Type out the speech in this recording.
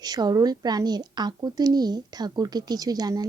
সরল প্রাণের আকুতি নিয়ে ঠাকুরকে কিছু জানালে।